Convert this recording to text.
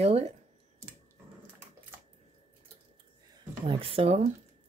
It like so.